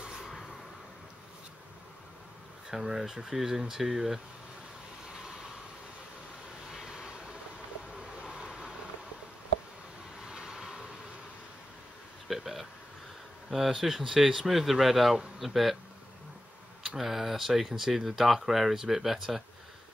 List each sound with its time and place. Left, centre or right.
2.7 s speech: centre
6.7 s vehicle: centre
10.2 s vehicle: centre
12.3 s a sound: centre
13.5 s speech: centre
16.8 s speech: centre